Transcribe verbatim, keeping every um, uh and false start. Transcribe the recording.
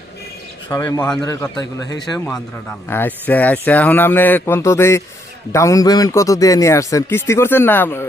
সবাই মহেন্দ্রের কথা এগুলো, সেই হিসেবে মহেন্দ্র ডাল। আচ্ছা আচ্ছা, এখন আপনি কোন তো দেই ডাউন পেমেন্ট কত দিয়ে নিয়ে আসছেন? কিস্তি করছেন না?